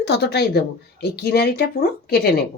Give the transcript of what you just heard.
ততটাই দেবো। এই কিনারিটা পুরো কেটে নেব।